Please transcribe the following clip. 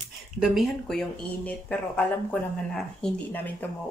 Damihan ko yung init, pero alam ko naman na hindi namin ito.